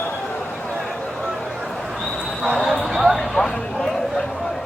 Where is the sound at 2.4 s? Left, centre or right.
Centre.